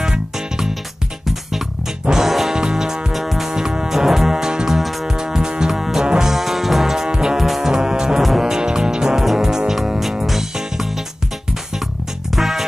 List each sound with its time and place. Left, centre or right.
0.0 s music: centre
2.0 s music: centre
2.5 s music: centre
3.1 s music: centre
8.2 s music: centre
12.4 s music: centre